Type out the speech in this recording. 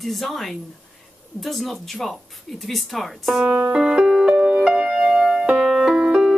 Design does not drop, it restarts.